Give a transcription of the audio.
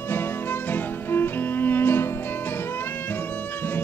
(no speech)